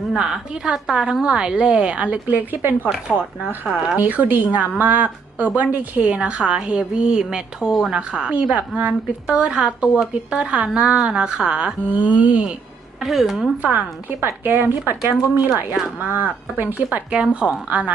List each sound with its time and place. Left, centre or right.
0.1 s a woman's voice: centre
2.2 s a woman's voice: right
3.1 s a woman's voice: centre
3.9 s a woman's voice: right
8.5 s a woman's voice: right
9.4 s a woman's voice: centre
11.9 s a woman's voice: right
13.0 s a woman's voice: centre
13.6 s a woman's voice: right
14.4 s a woman's voice: right
17.2 s a woman's voice: centre